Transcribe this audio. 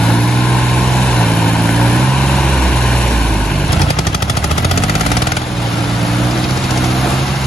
(no speech)